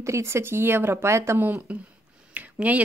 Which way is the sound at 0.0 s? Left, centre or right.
Right.